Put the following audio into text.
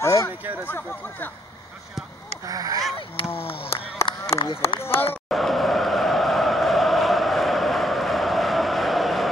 ¿Eh? Me quiebra ese hijo de puta. Bien, viejo.